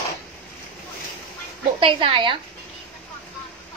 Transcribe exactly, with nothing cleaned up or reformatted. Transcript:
Bộ tay dài á.